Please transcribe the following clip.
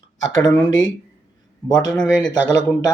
అక్కడ నుండి బొటనవేలి తగలకుండా.